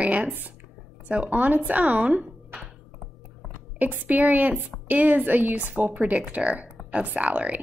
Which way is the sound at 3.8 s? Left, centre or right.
Right.